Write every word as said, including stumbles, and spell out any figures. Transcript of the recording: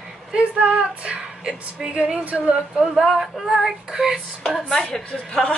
There's that. It's beginning to look a lot like Christmas. My hips just popped.